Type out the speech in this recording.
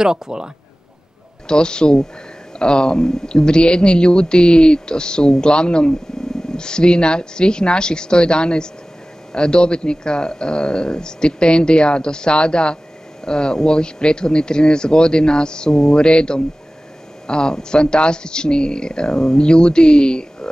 Rockwoola. To su vrijedni ljudi, to su uglavnom svih naših 111 dobitnika stipendija do sada u ovih prethodnih 13 godina su redom fantastični ljudi.